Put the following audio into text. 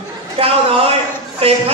ก้าวน้อย10